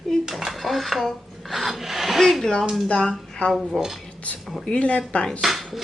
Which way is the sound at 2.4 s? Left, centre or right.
Centre.